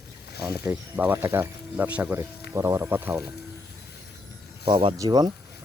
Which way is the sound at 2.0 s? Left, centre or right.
Right.